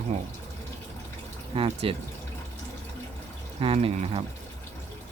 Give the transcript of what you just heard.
6 57 51 นะครับ